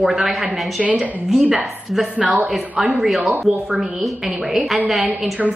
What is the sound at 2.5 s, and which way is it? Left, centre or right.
Speech, centre.